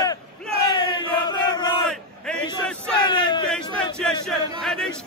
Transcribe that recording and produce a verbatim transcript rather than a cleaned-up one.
Playing on the right, he's a Senegalese magician, and he's.